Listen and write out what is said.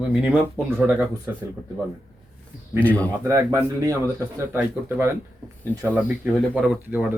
Minimum 1500 টাকা খুচরা sell করতে পারবেন মিনিমাম। আপনারা এক বান্ডেল নিয়ে আমাদের কাছ থেকে ট্রাই করতে পারেন, ইনশাল্লাহ বিক্রি হলে পরবর্তীতে অর্ডার।